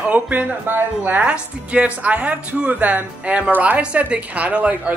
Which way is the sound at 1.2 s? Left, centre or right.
Right.